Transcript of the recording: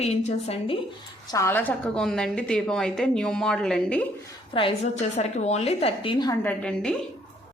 Inches అండి. చాలా చక్కగా ఉందండి దీపం అయితే, న్యూ మోడల్ అండి. ప్రైస్ వచ్చేసరికి ఓన్లీ 1300 అండి.